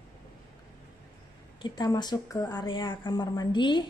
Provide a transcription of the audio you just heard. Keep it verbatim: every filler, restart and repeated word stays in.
Kita masuk ke area kamar mandi.